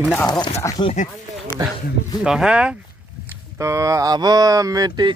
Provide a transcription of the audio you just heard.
ᱛᱚ ᱦᱮᱸ, ᱛᱚ ᱟᱵᱚ ᱢᱤᱫᱴᱤᱡ।